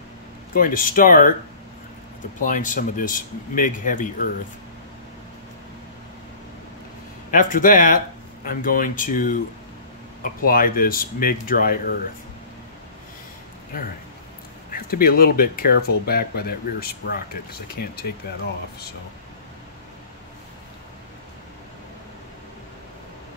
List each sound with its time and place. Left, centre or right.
0.6 s speech: left
2.4 s speech: left
7.2 s speech: left
14.7 s speech: left